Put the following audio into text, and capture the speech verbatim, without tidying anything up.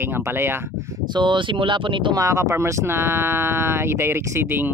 Ampalaya. So simula po nito mga ka-farmers na i-direct seeding.